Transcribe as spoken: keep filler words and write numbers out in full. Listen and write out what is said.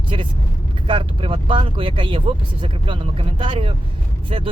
Через карту Приватбанку, яка є в описі, в закріпленому коментарію. Це дуже.